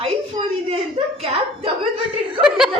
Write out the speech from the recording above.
IPhone ಇದೆ ಅಂತ cap ತೆಗೆದ್ಬಿಟ್ಟು ಇಟ್ಕೊಂಡಿದ್ದಾರೆ.